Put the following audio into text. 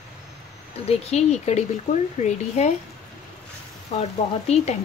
तो देखिए ये कढ़ी बिल्कुल रेडी है और बहुत ही।